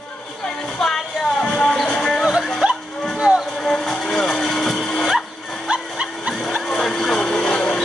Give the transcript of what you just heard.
Straighten his body up.